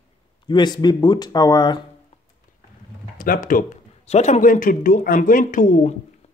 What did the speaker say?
USB boot our laptop. So what I'm going to do, I'm going to